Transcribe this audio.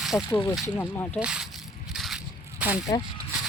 తక్కువగా వచ్చిందన్నమాట పంట.